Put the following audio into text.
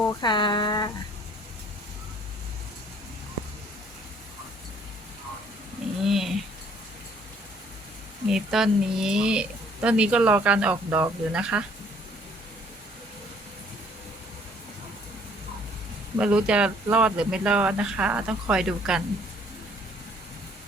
ค่ะ นี่ มีต้นนี้ ต้นนี้ก็รอการออกดอกอยู่นะคะ ไม่รู้จะรอดหรือไม่รอดนะคะ ต้องคอยดูกัน